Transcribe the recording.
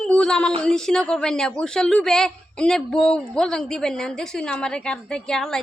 ভুল আমার নিশ্চিত করবেন না, পয়সা লুবে এনে বউ বলং দিবেন না। দেখছুন আমার কার থেকে আলাই।